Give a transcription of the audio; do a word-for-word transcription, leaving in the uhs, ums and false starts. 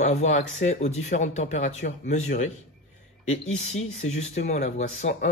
Avoir accès aux différentes températures mesurées. Et ici, c'est justement la voie cent un.